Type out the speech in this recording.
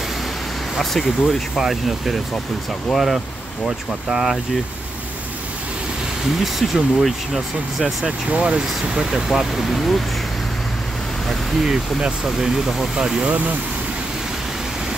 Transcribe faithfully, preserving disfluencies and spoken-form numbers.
A seguidores, página Teresópolis Agora, ótima tarde. Início de noite, né? São dezessete horas e cinquenta e quatro minutos. Aqui começa a Avenida Rotariana.